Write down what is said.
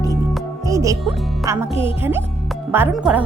এই দেখুন, আমাকে এখানে বারণ করা।